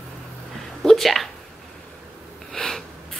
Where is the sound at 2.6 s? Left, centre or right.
Centre.